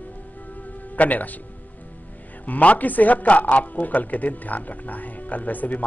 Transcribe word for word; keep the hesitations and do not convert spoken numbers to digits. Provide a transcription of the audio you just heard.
कन्या राशि, मां की सेहत का आपको कल के दिन ध्यान रखना है। कल वैसे भी।